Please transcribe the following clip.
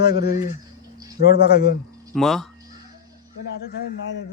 करते रोड बाका घेऊन. मग? पण आता थंय नाही.